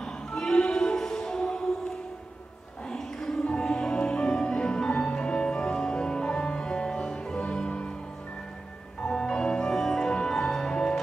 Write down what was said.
Beautiful like a rainbow.